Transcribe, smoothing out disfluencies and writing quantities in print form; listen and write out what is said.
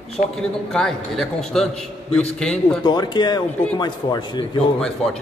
Só que ele não cai, ele é constante, não esquenta. O torque é um pouco mais forte. Um pouco mais forte.